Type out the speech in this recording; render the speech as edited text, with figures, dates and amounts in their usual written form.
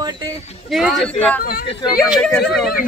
उसके सिवा बर्थडे कैसे होगा?